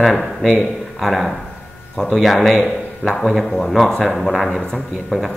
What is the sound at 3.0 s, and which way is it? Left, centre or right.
Speech, left.